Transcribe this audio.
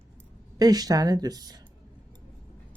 5 tane düz.